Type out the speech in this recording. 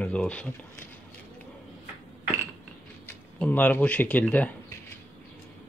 Olsun. Bunları bu şekilde.